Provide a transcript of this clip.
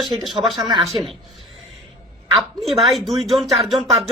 সেটা সবার সামনে আসে নাই। আপনি ভাই 2 জন 4 জন 5 জন।